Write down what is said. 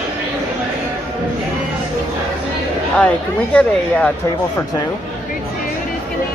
Hi, can we get a table for two? For two, it is going to